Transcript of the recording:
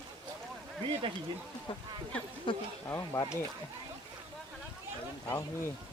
มีแต่หิน เอาบัตรนี่ เอานี่